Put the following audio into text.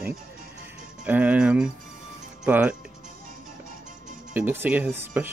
But it looks like it has